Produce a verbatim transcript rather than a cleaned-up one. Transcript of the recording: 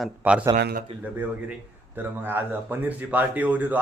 Parcel आणायला लागतील डबे वगैरे. तर मग आज पनीरची पार्टी होऊ देतो.